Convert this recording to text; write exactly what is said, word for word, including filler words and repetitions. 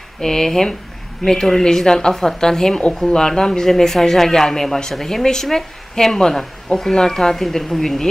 Ee, hem meteorolojiden, AFAD'dan hem okullardan bize mesajlar gelmeye başladı. Hem eşime hem bana. Okullar tatildir bugün diye.